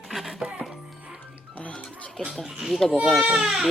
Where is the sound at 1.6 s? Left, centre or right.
Left.